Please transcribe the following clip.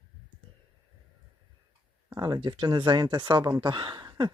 Ale dziewczyny zajęte sobą to.